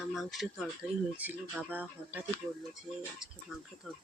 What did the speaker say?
মাংসের তরকারি হয়েছিল। বাবা হঠাৎই বললো যে আজকে মাংস তরকারি।